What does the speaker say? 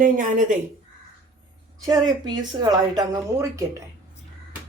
ഞാനിതേ ചെറിയ പീസുകളായിട്ട് അങ്ങ് മുറിക്കട്ടെ.